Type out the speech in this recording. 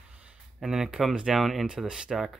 And then it comes down into the stack.